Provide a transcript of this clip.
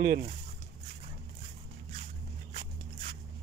ลื่น